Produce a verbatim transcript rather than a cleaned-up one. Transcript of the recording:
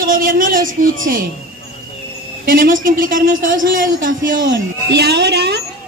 El gobierno lo escuche. Tenemos que implicarnos todos en la educación. Y ahora.